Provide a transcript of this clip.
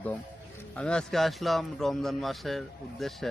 আমি আজকে আসলাম রমজান মাসের উদ্দেশ্যে।